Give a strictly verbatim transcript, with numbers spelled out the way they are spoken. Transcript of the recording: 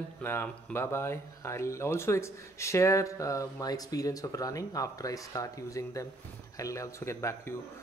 Um, bye bye. I'll also ex- share uh, my experience of running after I start using them. I'll also get back to you.